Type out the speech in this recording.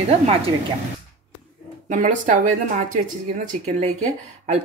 ഇത് മാറ്റി വെക്കാം. നമ്മൾ സ്റ്റൗവിൽ നിന്ന് മാറ്റി വെച്ചിരിക്കുന്ന ചിക്കനിലേക്ക്.